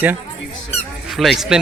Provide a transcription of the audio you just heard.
ஃபுல்லாக எக்ஸ்பிளைன்.